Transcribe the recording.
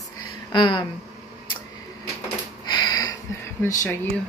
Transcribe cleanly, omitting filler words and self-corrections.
I'm going to show you.